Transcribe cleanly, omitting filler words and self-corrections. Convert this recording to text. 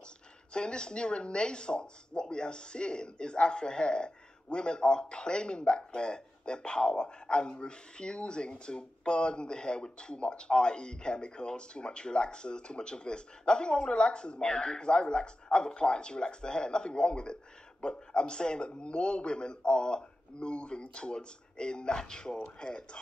So in this new renaissance, what we are seeing is Afrohair, women are claiming back their power and refusing to burden the hair with too much, i.e. chemicals, too much relaxers, too much of this. Nothing wrong with relaxers, mind you, because I relax. I've got clients who relax their hair. Nothing wrong with it. But I'm saying that more women are moving towards a natural hair.